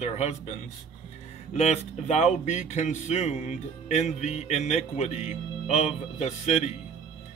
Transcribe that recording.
Their husbands, lest thou be consumed in the iniquity of the city.